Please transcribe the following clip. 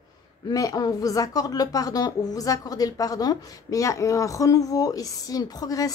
Mais on vous accorde le pardon ou vous accordez le pardon. Mais il y a un renouveau ici, une progression.